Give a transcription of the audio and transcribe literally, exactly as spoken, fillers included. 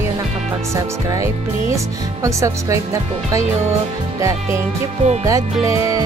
Nakapag-subscribe, please mag-subscribe na po kayo. Thank you po. God bless.